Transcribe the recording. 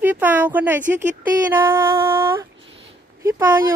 พี่เปาคนไหนชื่อคิตตี้นะ พี่เปาอยู่